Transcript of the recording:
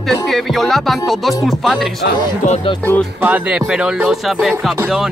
Te violaban todos tus padres. Todos tus padres, pero lo sabes, cabrón.